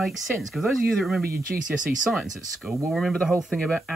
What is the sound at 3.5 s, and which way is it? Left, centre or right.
Speech, centre.